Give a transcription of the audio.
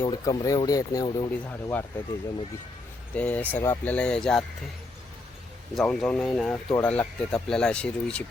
एवढी कमरे एवढी आहेत ना, एवढी एवढी झाडं वाढतात त्याच्यामध्ये. ते सर्व आपल्याला याच्या आत जाऊन जाऊन आहे ना तोडायला लागतात आपल्याला अशी रुईची.